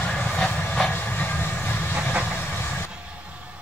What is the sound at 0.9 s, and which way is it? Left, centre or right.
Train, left.